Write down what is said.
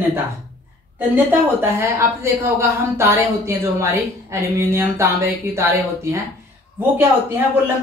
तन्यता होता है, आपने देखा होगा हम तारें होती हैं जो हमारी एल्यूमिनियम तांबे की तारें होती हैं, वो क्या होती हैं, वो लंबी।